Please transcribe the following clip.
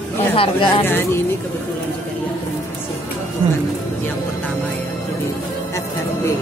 Penghargaan ini kebetulan juga ya, terima kasih, bukan yang pertama ya, jadi FFB.